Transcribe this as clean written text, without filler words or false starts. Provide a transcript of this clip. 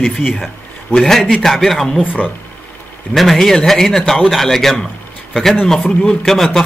فيها، والهاء دي تعبير عن مفرد، إنما هي الهاء هنا تعود على جمع، فكان المفروض يقول كما.